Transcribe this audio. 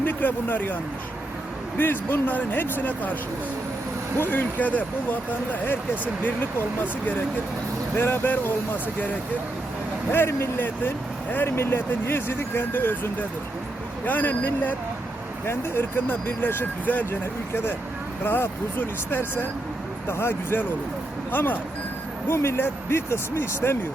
Kesinlikle bunlar yanlış. Biz bunların hepsine karşıyız. Bu ülkede, bu vatanda herkesin birlik olması gerekir. Beraber olması gerekir. Her milletin Yezidi kendi özündedir. Yani millet kendi ırkında birleşip güzelce ülkede rahat, huzur isterse daha güzel olur. Ama bu millet bir kısmı istemiyor.